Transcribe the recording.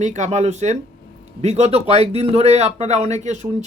আমি কামাল হোসেন। বিগত কয়েকদিন ধরে আপনারা অনেকে শুনছেন।